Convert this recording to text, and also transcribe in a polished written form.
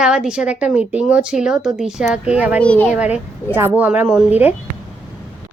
আবার দিশার একটা মিটিংও ছিল, তো দিশাকে আবার নিয়ে এবারে যাবো আমরা মন্দিরে।